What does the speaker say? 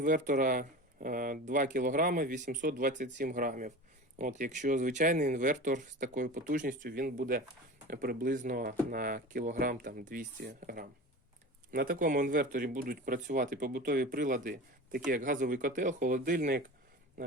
Інвертора 2 кг 827 грамів. От, якщо звичайний інвертор з такою потужністю, він буде приблизно на кілограм там, 200 грам. На такому інверторі будуть працювати побутові прилади, такі як газовий котел, холодильник,